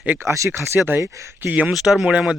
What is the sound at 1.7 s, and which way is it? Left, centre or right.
Speech, centre.